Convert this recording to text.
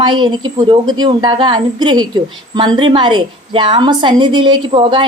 എനിക്ക് പുരോഗതി ഉണ്ടാകാൻ അനുഗ്രഹിക്കൂ. മന്ത്രിമാരെ, രാമസന്നിധിയിലേക്ക് പോകാൻ.